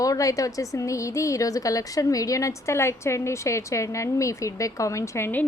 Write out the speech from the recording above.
అయితే వచ్చేసింది. ఇది ఈరోజు కలెక్షన్. వీడియో నచ్చితే లైక్ చేయండి, షేర్ చేయండి and me feedback comment చేయండి.